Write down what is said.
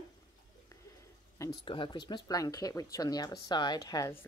And she's got her Christmas blanket, which on the other side has